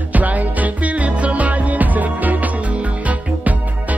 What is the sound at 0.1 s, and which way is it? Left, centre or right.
Music, right.